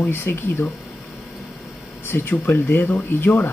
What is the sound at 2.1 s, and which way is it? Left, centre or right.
Speech, left.